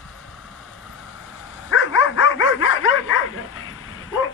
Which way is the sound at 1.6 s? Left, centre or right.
Left.